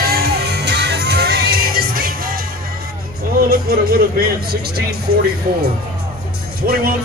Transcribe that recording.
Oh, look what it would have been, 1644. 21.